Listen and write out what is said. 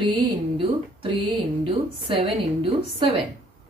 3 into 3 into 7 into 7.